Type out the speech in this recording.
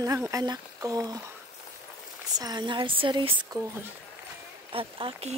Ng anak ko sa nursery school at aking